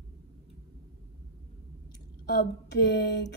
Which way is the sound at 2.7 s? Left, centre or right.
Left.